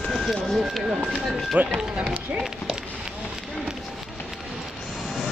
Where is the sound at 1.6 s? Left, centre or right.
Right.